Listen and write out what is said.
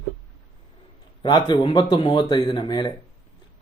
ರಾತ್ರಿ 9:35ನ ಮೇಲೆ.